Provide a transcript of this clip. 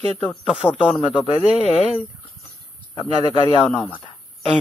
Και το φορτώνουμε το παιδί, καμιά δεκαριά ονόματα.